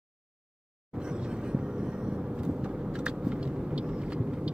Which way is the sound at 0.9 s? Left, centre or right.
Centre.